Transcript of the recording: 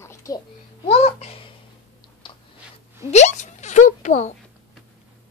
Like it. Well, this football.